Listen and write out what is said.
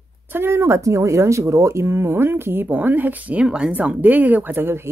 천일문 같은 경우는 이런 식으로 입문, 기본, 핵심, 완성 4개의 과정이 돼.